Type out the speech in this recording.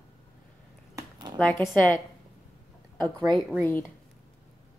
Like I said, a great read.